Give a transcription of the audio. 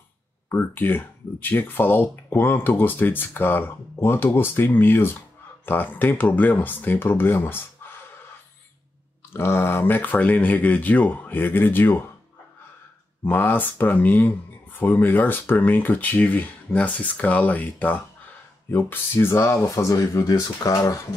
Porque eu tinha que falar o quanto eu gostei desse cara, o quanto eu gostei mesmo, tá? Tem problemas? Tem problemas. A McFarlane regrediu? Regrediu. Mas pra mim foi o melhor Superman que eu tive nessa escala aí, tá? Eu precisava fazer o review desse, o cara.